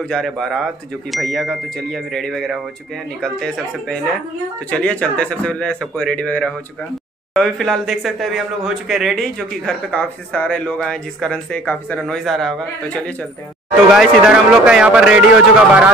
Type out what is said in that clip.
जा रहे बारात जो कि भैया का। तो चलिए अभी रेडी वगैरह हो चुके हैं, निकलते हैं सबसे पहले। तो चलिए चलते हैं सबसे पहले, सबको रेडी वगैरह हो चुका है। तो अभी फिलहाल देख सकते हैं अभी हम लोग हो चुके हैं रेडी, जो कि घर पे काफ़ी सारे लोग आए हैं जिस कारण से काफ़ी सारा नॉइज आ रहा होगा। तो चलिए चलते हैं। तो गाइस इधर हम लोग का यहाँ पर रेडी हो चुका बारात।